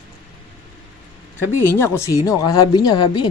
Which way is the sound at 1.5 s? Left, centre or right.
Centre.